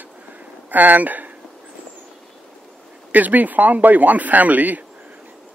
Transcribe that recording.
And it's being farmed by one family.